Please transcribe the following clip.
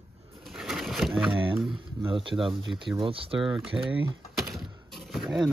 And another 2000 GT Roadster, okay. And